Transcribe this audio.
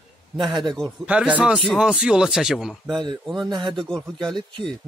Nə hədə qorxu Pərviz hansı yola çəkib onu? Bəli, ona nə hədə qorxu gəlib ki,